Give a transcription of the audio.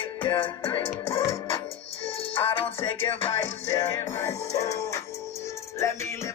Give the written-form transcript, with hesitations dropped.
Yeah. I don't take advice, yeah. Let me live.